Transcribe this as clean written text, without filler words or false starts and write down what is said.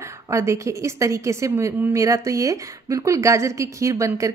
और देखिए इस तरीके से मेरा तो ये बिल्कुल गाजर की खीर बनकर।